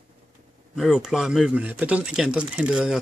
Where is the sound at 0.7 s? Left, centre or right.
Centre.